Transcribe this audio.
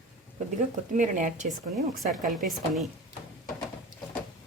కొద్దిగా కొత్తిమీరని యాడ్ చేసుకుని ఒకసారి కలిపేసుకొని.